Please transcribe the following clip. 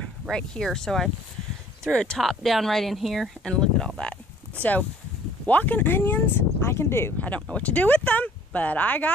Right here. So I threw a top down right in here, and look at all that. So walking onions, I can do. I don't know what to do with them, but I got